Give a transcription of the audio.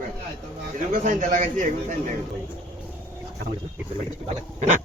এরকম সাইন লাগাইছি, এখন সাইন।